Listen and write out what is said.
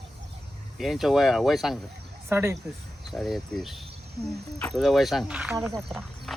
यांचं वय वय सांग. 21.5. 21.5. तुझं वय सांग. 17.5.